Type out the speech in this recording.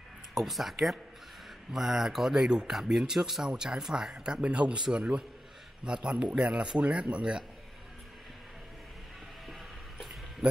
Ống xả kép và có đầy đủ cảm biến trước sau trái phải các bên hông sườn luôn. Và toàn bộ đèn là full LED mọi người ạ. Đây.